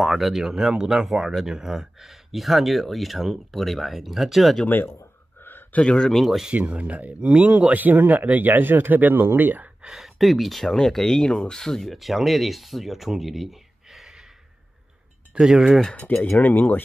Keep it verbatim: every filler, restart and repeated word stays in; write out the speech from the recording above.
花这地方，你看牡丹花这地方，一看就有一层玻璃白。你看这就没有，这就是民国新粉彩。民国新粉彩的颜色特别浓烈，对比强烈，给人一种视觉强烈的视觉冲击力。这就是典型的民国。